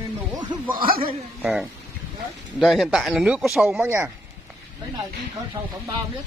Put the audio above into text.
Nổ vỡ. À. Đây hiện tại là nước có sâu không bác nha? Cái này chỉ có sâu khoảng 3 mét.